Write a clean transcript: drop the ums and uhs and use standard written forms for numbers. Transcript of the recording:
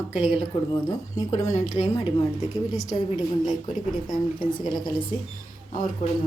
ಮಕ್ಕಳಿಗೆಲ್ಲ ಕೊಡ್ಬೋದು. ನೀವು ಕೂಡ ಮನೇಲಿ ಟ್ರೈ ಮಾಡಿ ಮಾಡೋದಕ್ಕೆ. ವಿಡಿಯೋ ಇಷ್ಟ ವಿಡಿಯೋಗೊಂದು ಲೈಕ್ ಕೊಡಿ, ವಿಡಿಯೋ ಫ್ಯಾಮಿಲಿ ಫ್ರೆಂಡ್ಸ್ಗೆಲ್ಲ ಕಳಿಸಿ, ಅವರು ಕೂಡ.